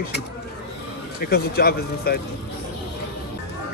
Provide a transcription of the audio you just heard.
Because the Java's inside.